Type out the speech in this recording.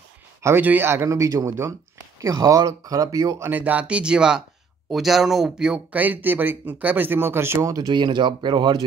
હવે જોઈએ આગળનો બીજો મુદ્દો કે હળ, ખરપીઓ અને દાંતી જેવા ઓજારોનો ઉપયોગ કઈ રીતે, કઈ પરિસ્થિતિમાં કરશો? તો જોઈએ એનો જવાબ. પહેલો હળ જોઈએ.